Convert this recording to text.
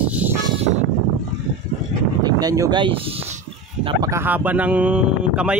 Tignan nyo guys, napakahaba ng kamay.